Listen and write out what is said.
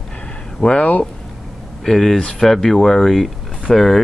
Well, it is February 3rd.